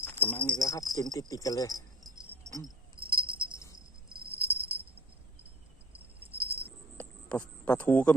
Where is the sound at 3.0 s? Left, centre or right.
Centre.